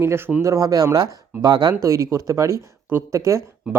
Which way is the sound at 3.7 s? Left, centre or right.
Centre.